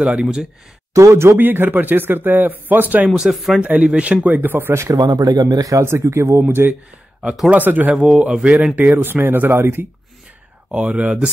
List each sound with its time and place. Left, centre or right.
0.0 s speech: centre
0.9 s speech: right
1.3 s speech: right
3.1 s speech: centre
3.6 s speech: right
4.3 s speech: right
4.8 s speech: right
5.8 s speech: right
7.5 s speech: right
7.9 s speech: centre
8.7 s speech: right
10.7 s speech: right